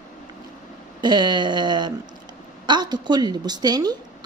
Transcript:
أعطى كل بستاني.